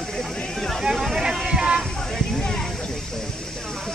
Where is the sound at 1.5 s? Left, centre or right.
Right.